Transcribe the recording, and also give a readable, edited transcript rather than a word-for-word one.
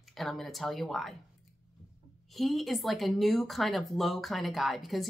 And I'm going to tell you why. He is like a new kind of low kind of guy because